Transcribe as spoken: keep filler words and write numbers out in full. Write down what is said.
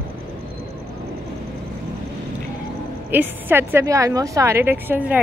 इस छत से भी ऑलमोस्ट सारे टेक्सचर्स।